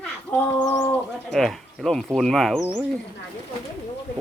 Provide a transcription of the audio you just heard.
เออ ลมฝุ่นมา โอ้ย